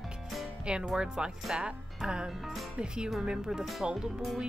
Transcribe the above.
And words like that. If you remember the foldable we